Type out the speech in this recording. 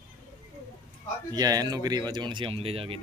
यह है नुकरी वा जोन सी हम ले जाके।